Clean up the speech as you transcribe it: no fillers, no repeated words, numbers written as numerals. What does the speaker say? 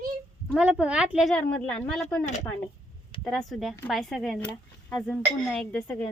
मला पण आतल्या जारमधलं आण, मला पण आण पाणी. तर असू द्या, बाय सगळ्यांना. अजून पुन्हा एकदा सगळ्यांना.